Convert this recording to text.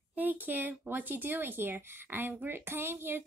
Hey kid, what you doing here? I came here.